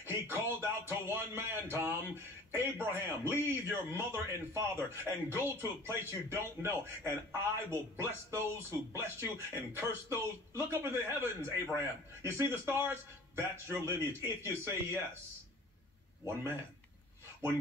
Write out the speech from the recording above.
He called out to one man, Tom, Abraham, leave your mother and father and go to a place you don't know, and I will bless those who bless you and curse those. Look up in the heavens, Abraham. You see the stars? That's your lineage. If you say yes. One man. When